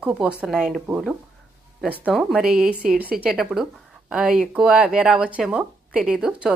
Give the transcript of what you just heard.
ఎక్కువ పూస్తున్నాయండి పూలు ప్రస్తుతం. మరి సీడ్స్ ఇచ్చేటప్పుడు ఎక్కువ అవే రావచ్చేమో తెలీదు.